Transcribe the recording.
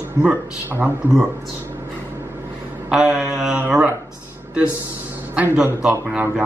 Merch around the world. Alright, I'm done talking now, guys.